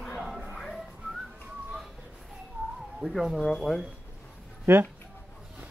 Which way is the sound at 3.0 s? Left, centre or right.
Centre.